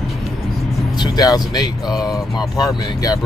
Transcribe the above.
2008, my apartment got